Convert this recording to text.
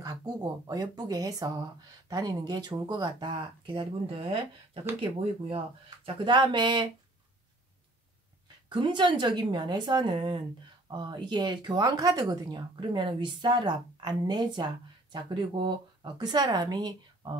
가꾸고 어여쁘게 해서 다니는 게 좋을 것 같다. 개다리분들. 자, 그렇게 보이고요. 자, 그 다음에 금전적인 면에서는 이게 교환 카드거든요. 그러면 윗사람, 안내자, 자, 그리고 그 사람이